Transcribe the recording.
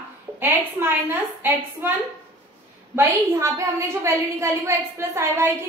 X minus x1। भाई यहाँ पे हमने जो वैल्यू निकाली वो x plus I Y की।